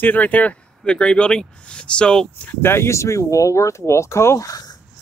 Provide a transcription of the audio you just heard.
See it right there, the gray building? So that used to be Woolworth Woolco.